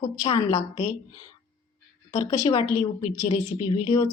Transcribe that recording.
खूप छान लागते. तर कशी वाटली उपीटची रेसिपी? व्हिडिओ.